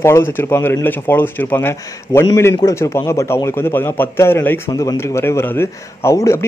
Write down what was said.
Followers வச்சிருப்பாங்க, 2 லட்சம் followers வச்சிருப்பாங்க, 1 மில்லியன் கூட வச்சிருப்பாங்க. பட் அவங்களுக்கு வந்து பார்த்தீங்கன்னா 10,000 லைக்ஸ் வந்து வரவே வராது. அப்படி.